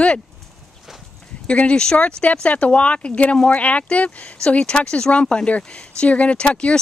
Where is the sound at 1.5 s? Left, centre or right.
Left.